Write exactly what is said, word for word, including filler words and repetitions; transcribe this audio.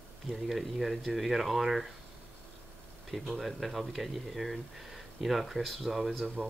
You know, you gotta, you gotta do, you gotta honor people that, that help you get you here. And you know, Chris was always a vocal.